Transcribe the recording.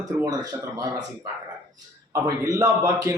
திருவோண நட்சத்திரம் மகர ராசிக்கு பார்க்குறாரு. அப்போ எல்லா பாக்கியங்களும்.